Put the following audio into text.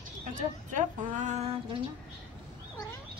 ଚୁପ୍, ଚୁପ୍, ହଁ।